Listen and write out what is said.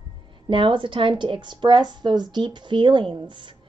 Now is the time to express those deep feelings.